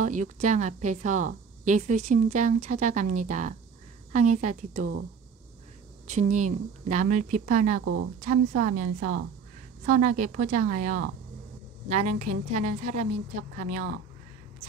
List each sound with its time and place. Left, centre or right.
0.0 s a woman's voice: right
6.0 s a woman's voice: right
7.8 s a woman's voice: right
8.2 s a woman's voice: right
9.8 s a woman's voice: right